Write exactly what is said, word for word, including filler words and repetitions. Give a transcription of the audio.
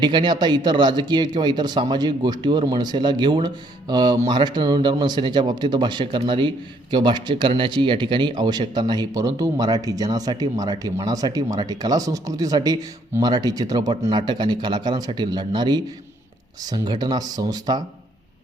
ठिकाणी आता इतर राजकीय किंवा इतर सामाजिक गोष्टीवर मनसेला घेऊन महाराष्ट्र नवनिर्माण सेनेच्या बाबतीत भाष्य करणारी किंवा भाष्य करण्याची या ठिकाणी आवश्यकता नाही. परंतु मराठी जनासाठी, मराठी मनासाठी, मराठी कला संस्कृतीसाठी, मराठी चित्रपट, नाटक आणि कलाकारांसाठी लढणारी संघटना, संस्था.